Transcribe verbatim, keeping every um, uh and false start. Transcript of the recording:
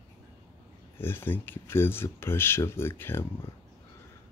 I think he feels the pressure of the camera.